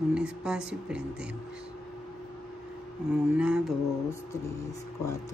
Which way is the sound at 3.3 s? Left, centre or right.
Centre.